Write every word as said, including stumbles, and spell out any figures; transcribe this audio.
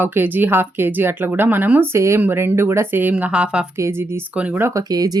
KG, half KG అట్లా కూడా మనము సేమ్ రెండు కూడా సేమ్గా half half KG తీసుకొని కూడా ఒక కేజీ.